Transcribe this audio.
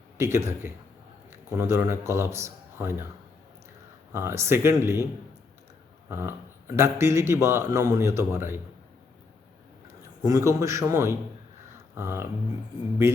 টিকে থাকে, কোনো ধরনের কলাপস হয় না। সেকেন্ডলি, ডাকটিলিটি বা নমনীয়তা বাড়ায়। ভূমিকম্পের সময়।